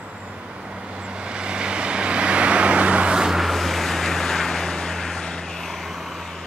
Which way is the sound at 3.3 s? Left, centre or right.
Centre.